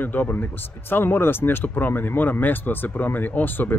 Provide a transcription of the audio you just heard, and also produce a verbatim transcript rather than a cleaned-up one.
Dobro, nego stalno mora da se nešto promeni, mora mesto da se promeni, osobe.